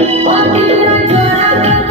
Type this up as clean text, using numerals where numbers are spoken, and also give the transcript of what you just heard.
(no speech)